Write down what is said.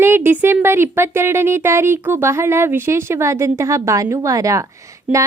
December 22ನೇ ತಾರೀಕು ಬಹಳ ವಿಶೇಷವಾದಂತಹ ಭಾನುವಾರ.